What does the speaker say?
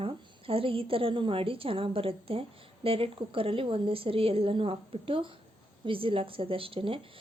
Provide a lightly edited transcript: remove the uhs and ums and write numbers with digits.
ಆದರೆ ಈ ಥರನೂ ಮಾಡಿ ಚೆನ್ನಾಗಿ ಬರುತ್ತೆ. ಡೈರೆಕ್ಟ್ ಕುಕ್ಕರಲ್ಲಿ ಒಂದೇ ಸರಿ ಎಲ್ಲನೂ ಹಾಕ್ಬಿಟ್ಟು ವಿಸಿಲ್ ಹಾಕ್ಸೋದಷ್ಟೇ.